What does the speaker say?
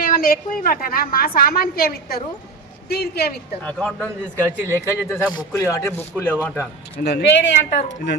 ఏమన్నా ఎక్కువ ఇవ్వటనా? మా సామాన్కి ఏమి ఇస్తారు, దీనికి ఏమి ఇస్తారు? అకౌంట్ తీసుకొచ్చి లెక్క చేస్తే సార్ బుక్కులు అంటే బుక్కులు లేవంటాను. వేరే అంటారు.